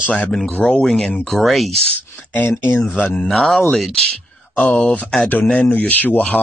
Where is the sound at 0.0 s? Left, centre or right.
Left.